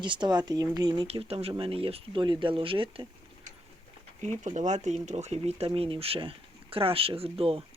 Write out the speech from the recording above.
Діставати їм віників, там вже в мене є в стодолі де ложити. І подавати їм трохи вітамінів ще кращих до.